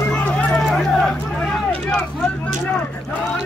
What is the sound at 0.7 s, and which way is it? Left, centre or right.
Vehicle, centre.